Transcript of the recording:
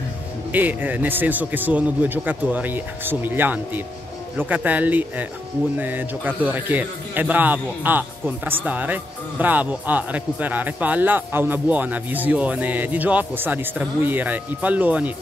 E nel senso che sono due giocatori somiglianti. Locatelli è un giocatore che è bravo a contrastare, bravo a recuperare palla, ha una buona visione di gioco, sa distribuire i palloni.